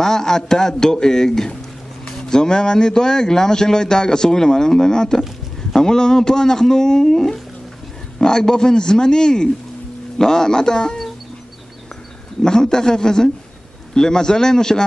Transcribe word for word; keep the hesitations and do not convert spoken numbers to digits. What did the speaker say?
מה אתה דואג? זה אומר, אני דואג, למה שאני לא אדאג? אסור מלמעלה, למטה. אמרו לנו, פה אנחנו רק באופן זמני. לא, מה אתה... אנחנו תכף וזה. למזלנו של